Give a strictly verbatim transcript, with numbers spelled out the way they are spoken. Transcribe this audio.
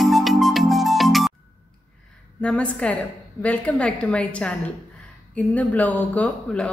നമസ്കാരം, welcome back to my channel. ഇന്ന് ബ്ലോഗോ.